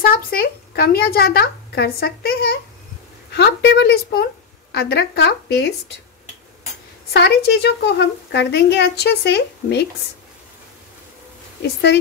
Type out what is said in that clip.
हिसाब से कम या ज़्यादा कर सकते हैं। Half table spoon अदरक का पेस्ट। सारी चीज़ों को हम कर देंगे अच्छे से मिक्स। इस तरीके।